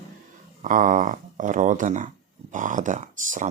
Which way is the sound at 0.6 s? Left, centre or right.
Right.